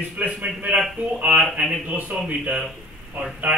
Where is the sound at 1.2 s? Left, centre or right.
Right.